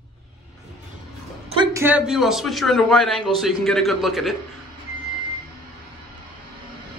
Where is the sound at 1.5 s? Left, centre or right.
Centre.